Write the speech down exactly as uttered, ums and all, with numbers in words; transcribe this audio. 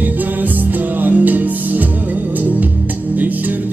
Esta canção encher.